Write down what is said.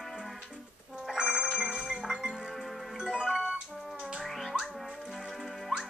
(no speech)